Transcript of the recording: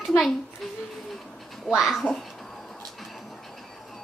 Wow.